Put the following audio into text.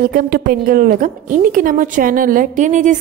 Welcome to பெண்கள் உலகம். இன்றைக்கி நம்ம சேனலில் டீனேஜர்ஸ்.